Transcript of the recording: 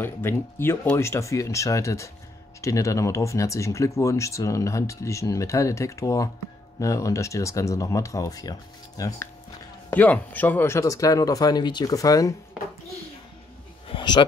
Wenn ihr euch dafür entscheidet, steht ja da nochmal drauf, einen herzlichen Glückwunsch zu einem handlichen Metalldetektor. Ne, und da steht das Ganze nochmal drauf hier. Ja. Ja, ich hoffe, euch hat das kleine oder feine Video gefallen. Schreibt